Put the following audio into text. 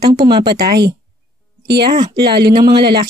Ang pumapatay. Yeah, lalo ng mga lalaki.